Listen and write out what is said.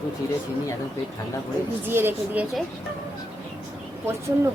চিড়ে চিনি একদম পেট ঠান্ডা করে ভিজিয়ে রেখে দিয়েছে। প্রচণ্ড।